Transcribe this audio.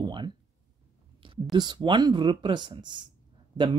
1. This 1 represents the